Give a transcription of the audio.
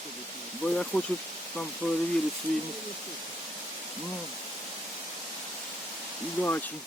Бо я хочу там перевірити свої місця. Ну, удачі.